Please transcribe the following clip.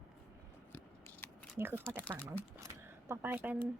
นี่คือข้อแตกต่างมั้ง ต่อไปเป็น